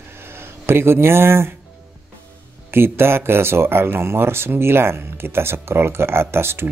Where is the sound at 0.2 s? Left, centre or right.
Right.